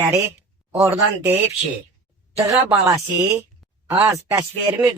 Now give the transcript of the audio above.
Oradan deyib ki, dığa balası az bəs vermir.